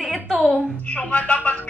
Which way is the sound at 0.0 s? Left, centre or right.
Centre.